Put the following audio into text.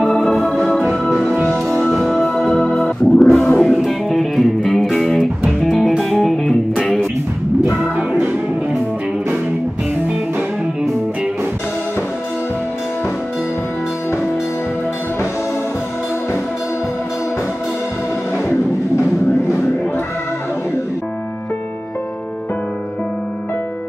(no speech)